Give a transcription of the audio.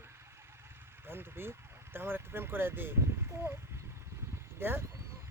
বান্ধবী, তা আমার একটা প্রেম করে দে। এটা।